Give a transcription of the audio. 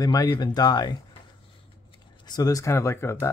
They might even die. So there's kind of like that